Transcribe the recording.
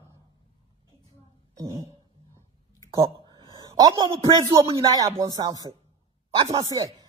Kɔ. Ɔmo a ɔmo praise wɔn nyinaa yɛ abonsamfo. Wate aseɛ?